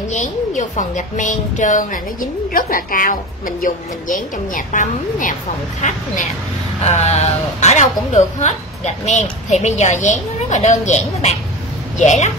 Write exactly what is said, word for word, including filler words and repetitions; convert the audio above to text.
Dán vô phần gạch men trơn là nó dính rất là cao. Mình dùng mình dán trong nhà tắm nè, phòng khách nè, à, ở đâu cũng được hết gạch men. Thì bây giờ dán nó rất là đơn giản các bạn, dễ lắm.